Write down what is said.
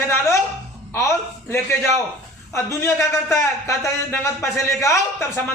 डालो और लेके जाओ। और दुनिया क्या करता है, कहता है नगद पैसे लेके आओ तब सामान।